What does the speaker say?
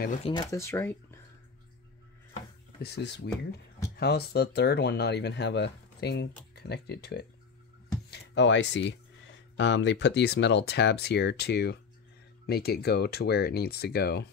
I looking at this right? This is weird. How's the third one not even have a thing connected to it? Oh, I see. They put these metal tabs here to make it go to where it needs to go.